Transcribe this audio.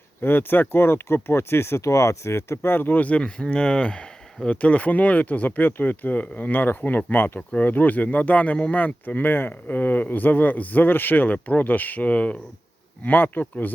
Це коротко по цій ситуації. Тепер, друзі, телефонуєте, запитуєте на рахунок маток. Друзі, на даний момент ми завершили продаж маток.